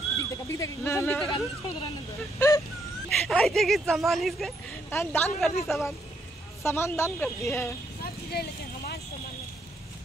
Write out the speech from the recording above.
आई देखिए सामान इसके, हाँ, दान कर दी, सामान, सामान दान कर दी है। सब चीजें लेकिन हमारे सामान।